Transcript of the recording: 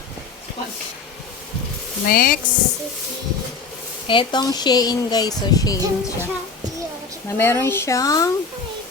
Next. Etong Shein, guys. So, Shein siya. Na meron siyang